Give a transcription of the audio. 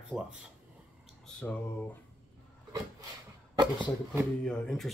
Fluff. So looks like a pretty interesting.